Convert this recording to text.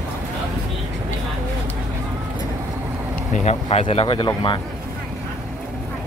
นี่ครับขายเสร็จแล้วก็จะลงมา